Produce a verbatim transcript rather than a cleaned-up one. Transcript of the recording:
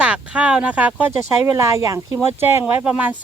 ตากข้าวนะคะ ก็จะใช้เวลาอย่างที่มดแจ้งไว้ประมาณ